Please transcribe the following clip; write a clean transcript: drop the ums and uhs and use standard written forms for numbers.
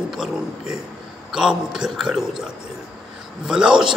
पर उनके काम फिर खड़े हो जाते हैं। वलाउ।